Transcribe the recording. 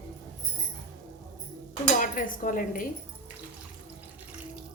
Water వేసుకోవాలండి.